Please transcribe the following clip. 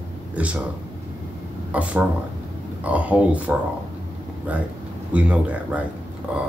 It's a fraud, a whole fraud, right? We know that, right?